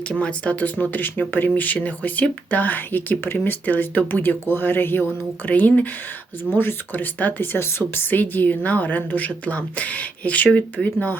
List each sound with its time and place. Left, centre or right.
0.1 s a woman's voice: centre